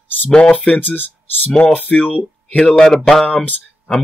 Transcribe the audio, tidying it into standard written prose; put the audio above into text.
Small fences, small field, hit a lot of bombs. I'm